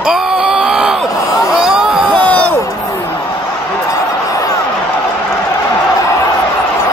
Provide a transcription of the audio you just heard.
Oh! Oh!